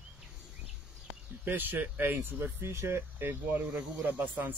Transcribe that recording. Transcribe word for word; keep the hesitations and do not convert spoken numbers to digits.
Il pesce è in superficie e vuole un recupero abbastanza.